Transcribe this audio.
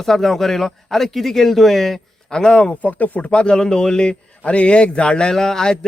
प्रसाद गांवकर येयलो, अरे कितें केलें तुवें हांगा? फक्त फुटपाथ घालून दवरली. अरे एक झाड लायला आयज.